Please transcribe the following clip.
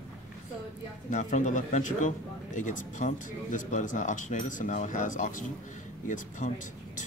Now from the left ventricle, it gets pumped. This blood is not oxygenated, so now it has oxygen. It gets pumped.